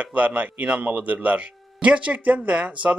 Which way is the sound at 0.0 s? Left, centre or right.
Right.